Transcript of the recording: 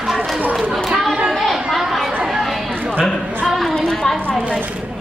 ถ้าวันนึงไม่เห็นป้ายไฟทำยังไงอ่ะ ฮะ ถ้าวันนึงไม่มีป้ายไฟเลย